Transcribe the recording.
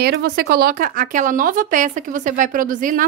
Primeiro você coloca aquela nova peça que você vai produzir na